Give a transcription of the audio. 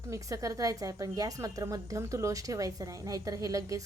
Mix करत राहायचं आहे, पण गॅस मात्र मध्यम तुलोच ठेवायचं नाही, नाहीतर हे लगेच.